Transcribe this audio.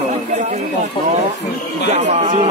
No.